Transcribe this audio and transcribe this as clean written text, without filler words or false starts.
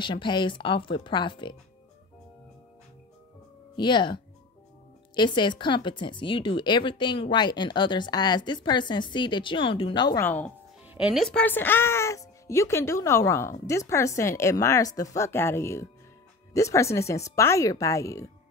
Pays off with profit. Yeah. It says competence. You do everything right in others' eyes. This person see that you don't do no wrong. In this person's eyes, you can do no wrong. This person admires the fuck out of you. This person is inspired by you.